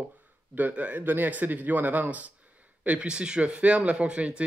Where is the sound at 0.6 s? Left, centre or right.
Right.